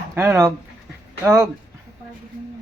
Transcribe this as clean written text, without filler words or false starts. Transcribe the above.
Ano, nog? Nog?